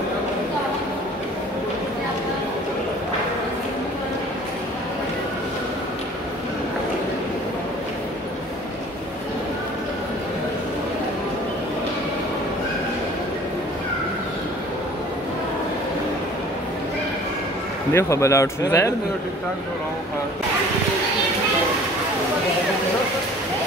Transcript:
دی خو به لاړ شو ظاهر. ټیک ټاک جوړاو.